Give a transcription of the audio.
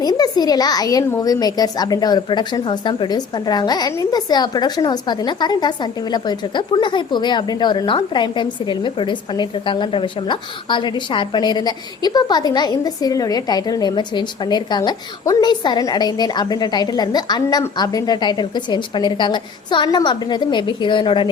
இந்த சீரியலை IN movie makers அப்படின்ற ஒரு ப்ரொடக்ஷன் ஹவுஸ் தான் ப்ரொடியூஸ் பண்றாங்க. அண்ட் இந்த ப்ரொடக்ஷன் ஹவுஸ் பார்த்தீங்கன்னா கரண்டாக சன் டிவியில் போயிட்டு இருக்க புன்னகை பூவே அப்படின்ற ஒரு நான் பிரைம் டைம் சீரியலுமே ப்ரொடியூஸ் பண்ணிட்டு இருக்காங்கன்ற விஷயம்லாம் ஆல்ரெடி ஷேர் பண்ணியிருந்தேன். இப்போ பார்த்தீங்கன்னா இந்த சீரியலுடைய டைட்டில் நேமை சேஞ்ச் பண்ணியிருக்காங்க. உன்னை சரண் அடைந்தேன் அப்படின்ற டைட்டில் இருந்து அன்னம் அப்படின்ற டைட்டிலுக்கு சேஞ்ச் பண்ணியிருக்காங்க. ஸோ அன்னம் அப்படின்றது மேபி ஹீரோயினோட